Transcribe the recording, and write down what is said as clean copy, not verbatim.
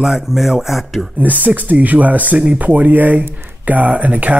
Black male actor. In the 60s, you had Sidney Poitier, got an Academy.